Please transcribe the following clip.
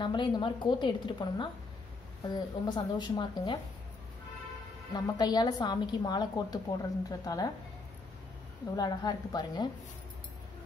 நம்மளே இந்த மாதிரி கோத்து எடுத்துகிட்டு போனோம்னா அது ரொம்ப சந்தோஷமாக இருக்குங்க. நம்ம கையால் சாமிக்கு மாலை கோர்த்து போடுறதுன்றதால எவ்வளோ அழகாக இருக்குது பாருங்கள்.